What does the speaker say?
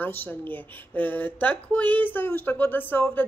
Ponašanje. Tako isto, šta god da se ovdje.